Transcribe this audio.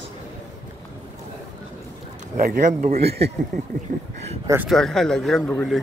La graine brûlée. Restaurant La Graine Brûlée.